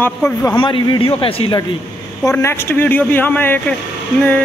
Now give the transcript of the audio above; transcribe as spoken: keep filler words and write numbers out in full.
आपको हमारी वीडियो कैसी लगी। और नेक्स्ट वीडियो भी हम एक।